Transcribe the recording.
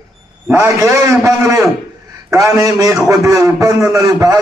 నాకేం ఇబ్బంది లేవు, కానీ మీకు కొద్దిగా ఇబ్బంది ఉన్నది, బాధ.